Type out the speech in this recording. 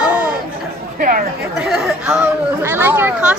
I like your costume.